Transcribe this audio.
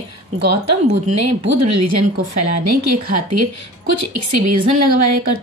गौतम बुद्ध ने बुद्ध रिलीजन को फैलाने के खातिर कुछ एग्जीबिशन लगवाया।